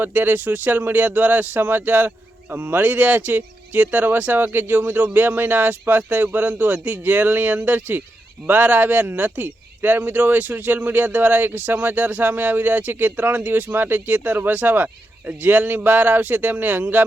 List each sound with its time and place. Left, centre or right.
0.0 s speech: right